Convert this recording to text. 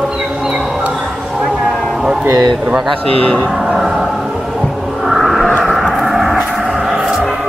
Oke, terima kasih.